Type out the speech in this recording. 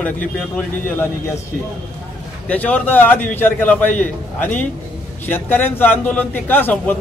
भडकली petrol, diesel आणि गॅसची, त्याच्यावर तर आधी विचार केला पाहिजे. आणि शेतकऱ्यांचं आंदोलन ते का संपत?